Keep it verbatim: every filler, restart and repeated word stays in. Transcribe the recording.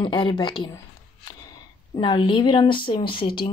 And add it back in. Now leave it on the same setting.